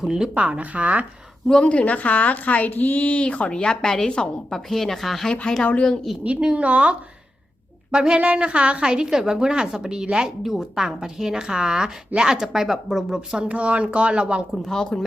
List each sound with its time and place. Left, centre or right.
0.0 s a woman's voice: centre
0.3 s a woman's voice: right
1.6 s speech: left; by 5.3 s centre
5.3 s speech: centre
6.1 s a woman's voice: centre
6.4 s a woman's voice: right
7.9 s a woman's voice: centre
14.6 s a woman's voice: centre